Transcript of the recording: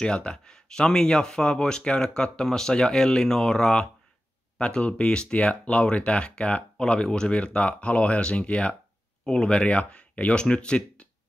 Sieltä Sami Yaffaa voisi käydä katsomassa ja Ellinooraa, Battle Beastia, Lauri Tähkää, Olavi Uusivirtaa, Haloo Helsinkiä, Ulveria. Ja jos nyt sitten